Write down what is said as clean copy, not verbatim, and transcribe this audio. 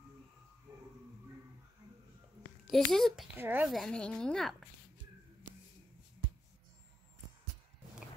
This is a picture of them hanging out.